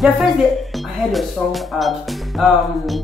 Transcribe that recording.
The first day I heard your song at